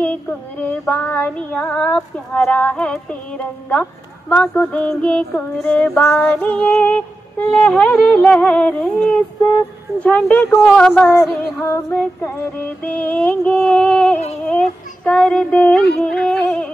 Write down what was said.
कुर्बानियाँ, प्यारा है तिरंगा, माँ को देंगे कुर्बानी। लहर लहर इस झंडे को अमर हम कर देंगे, कर देंगे।